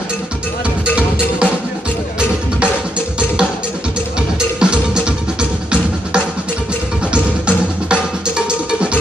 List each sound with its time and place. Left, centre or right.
0.9 s music: right
4.6 s music: right